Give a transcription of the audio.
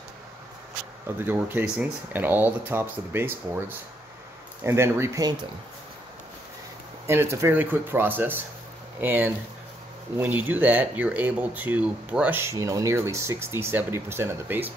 of the door casings and all the tops of the baseboards, and then repaint them. And it's a fairly quick process, and when you do that, you're able to brush, you know, nearly 60-70% of the baseboard.